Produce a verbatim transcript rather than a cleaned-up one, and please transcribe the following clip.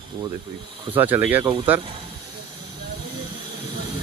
वो देखो जी, खुसा चले गया कबूतर।